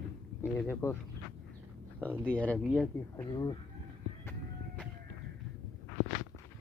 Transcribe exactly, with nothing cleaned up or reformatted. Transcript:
ये देखो Saudi Arabia की खजूर।